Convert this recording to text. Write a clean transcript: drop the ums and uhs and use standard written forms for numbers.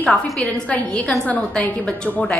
काफी पेरेंट्स का ये कंसर्न होता है कि बच्चों को।